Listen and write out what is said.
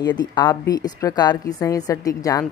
यदि आप भी इस प्रकार की सही सटीक जानकारी।